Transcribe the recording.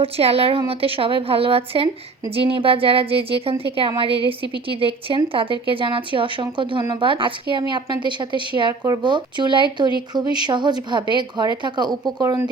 করছি আল্লাহর রহমতে সবাই ভালো আছেন। যিনি বা যারা যে যেখান থেকে আমার এই রেসিপিটি দেখছেন তাদেরকে জানাচ্ছি অসংখ্য ধন্যবাদ। আজকে আমি আপনাদের সাথে শেয়ার করব চুলায় তৈরি খুবই সহজভাবে ঘরে থাকা উপকরণ।